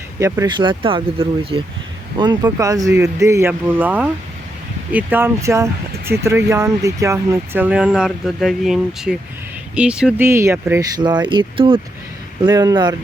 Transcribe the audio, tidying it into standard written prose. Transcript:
Я прийшла так, друзі. Он показую, де я була. І там ці троянди тягнуться Леонардо да Вінчі. І сюди я прийшла, і тут Леонардо.